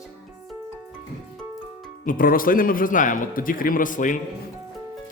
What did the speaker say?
Ну, про рослини ми вже знаємо. Тоді, крім рослин.